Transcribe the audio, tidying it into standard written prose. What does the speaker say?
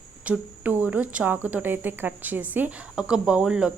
చుట్టూరు చాకుతోటి అయితే కట్ చేసి ఒక బౌల్లో.